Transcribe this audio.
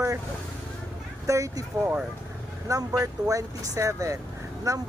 34, number 27, number